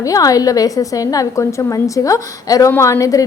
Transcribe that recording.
అవి ఆయిల్లో వేసేసేయండి. అవి కొంచెం మంచిగా ఎరోమా అనేది.